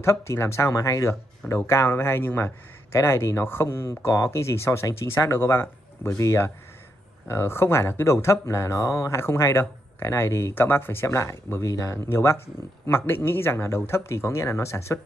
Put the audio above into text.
Thấp thì làm sao mà hay được, đầu cao nó mới hay. Nhưng mà cái này thì nó không có cái gì so sánh chính xác đâu các bác ạ. Bởi vì không phải là cứ đầu thấp là nó không hay đâu. Cái này thì các bác phải xem lại, bởi vì là nhiều bác mặc định nghĩ rằng là đầu thấp thì có nghĩa là nó sản xuất.